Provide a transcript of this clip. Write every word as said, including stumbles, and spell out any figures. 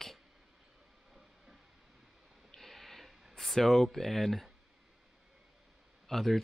Soap and other